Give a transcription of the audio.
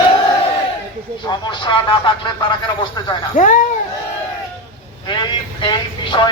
সমস্যা না থাকলে তারা কেন বসতে চায় না? এই বিষয়।